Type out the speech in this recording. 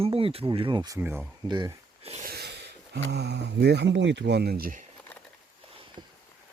한 봉이 들어올 일은 없습니다. 근데 왜 한 봉이 들어왔는지.